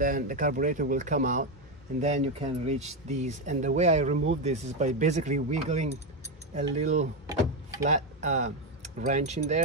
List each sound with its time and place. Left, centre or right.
0.0 s speech: right